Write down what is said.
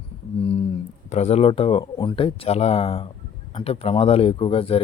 ప్రజల్లో ఉంటే చాలా అంటే ప్రమాదాలు ఎక్కువగా.